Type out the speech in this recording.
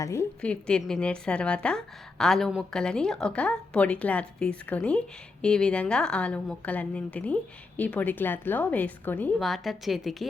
15 minutes తర్వాత ఆలు ముక్కలని ఒక పొడి క్లాత్ తీసుకొని ఈ విధంగా ఆలు ముక్కలన్నింటినీ ఈ పొడి క్లాత్లో వేసుకొని వాటర్ చేతికి.